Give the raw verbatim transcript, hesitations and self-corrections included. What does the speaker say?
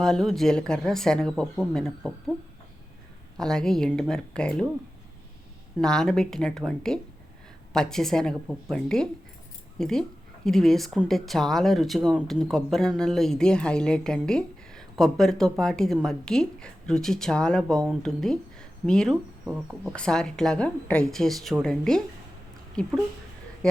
ఆవాలు, జీలకర్ర, శనగపప్పు, మినప్పప్పు, అలాగే ఎండుమిరపకాయలు, నానబెట్టినటువంటి పచ్చిశనగపప్పు అండి. ఇది ఇది వేసుకుంటే చాలా రుచిగా ఉంటుంది. కొబ్బరి అన్నంలో ఇదే హైలైట్ అండి. కొబ్బరితో పాటు ఇది మగ్గి రుచి చాలా బాగుంటుంది. మీరు ఒకసారి ఇట్లాగా ట్రై చేసి చూడండి. ఇప్పుడు.